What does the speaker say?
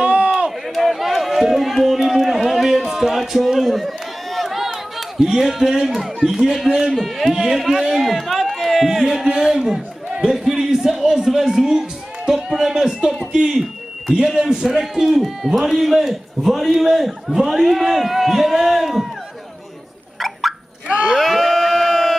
Trombony mu na hlavě skáčou. Jedem, jedem, jedem, jedem. Ve chvíli se ozve zvuk, stopneme stopky. Jedem Šreku, valíme, valíme, valíme, jedem.